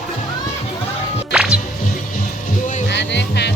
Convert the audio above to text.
มาด้วยค่ะ